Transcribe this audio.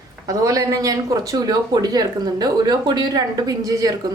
അതുപോലെ തന്നെ ഞാൻ കുറച്ച് ഉലുവ പൊടി ചേർക്കുന്നുണ്ട്. ഉലുവ പൊടി ഒരു 2 പിഞ്ച് ചേർക്കുന്നു.